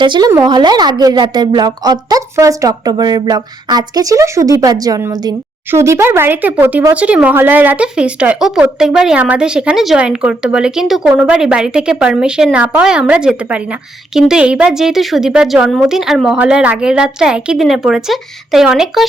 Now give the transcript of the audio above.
এটা ছিল মহালয়ার আগের রাতের ব্লগ, অর্থাৎ 1 অক্টোবরের ব্লগ। আজকে ছিল সুদীপার জন্মদিন। সুদীপার বাড়িতে প্রতি বছরই মহালয়ার রাতে ফিস্ট হয়। ও প্রত্যেকবারই আমাদের সেখানে জয়েন করতে বলে, কিন্তু কোনোবারই বাড়ি থেকে পারমিশন না পাওয়ায় আমরা যেতে পারি না। কিন্তু এইবার যেহেতু সুদীপার জন্মদিন আর মহালয়ার আগের রাতটা একই দিনে পড়েছে, তাই অনেক।